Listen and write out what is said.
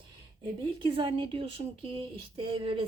Belki zannediyorsun ki işte böyle.